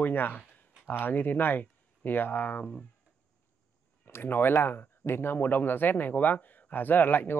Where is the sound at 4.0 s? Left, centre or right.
Left.